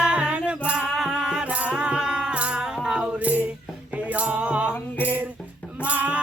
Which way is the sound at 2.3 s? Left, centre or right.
Right.